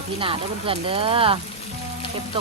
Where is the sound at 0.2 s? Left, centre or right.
Centre.